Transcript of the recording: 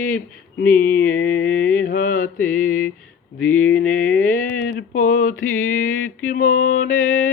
নিয়ে হাতে দিনের পথিক মনে।